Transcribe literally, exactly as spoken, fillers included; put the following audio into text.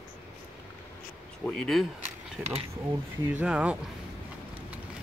So what you do, take the old fuse out.